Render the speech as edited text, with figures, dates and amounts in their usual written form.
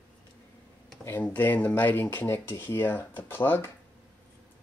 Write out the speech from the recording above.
And then the mating connector here, the plug.